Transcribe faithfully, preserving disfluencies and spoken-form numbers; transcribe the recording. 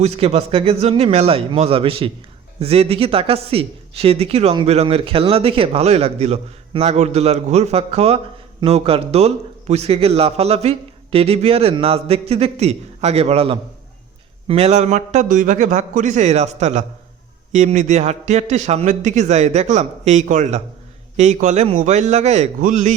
পুচকে পাচকাগের জন্য মেলায় মজা বেশি। যেদিকে তাকাচ্ছি সেদিকে রং বেরঙের খেলনা দেখে ভালোই লাগদিল। নাগরদোলার ঘুর ফাঁক খাওয়া, নৌকার দোল, পুচকেগের লাফালাফি, টেডি বিয়ারের নাচ দেখতে দেখতে আগে বাড়ালাম। মেলার মাঠটা দুই ভাগে ভাগ করেছে এই রাস্তাটা। এমনি দিয়ে হাঁটতে হাঁটতে সামনের দিকে যাই দেখলাম এই কলটা। এই কলে মোবাইল লাগায় ঘুরলি।